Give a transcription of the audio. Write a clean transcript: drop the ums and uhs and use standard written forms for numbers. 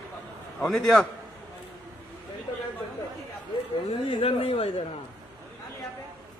Avneet या. इधर नहीं हुआ, इधर. हाँ.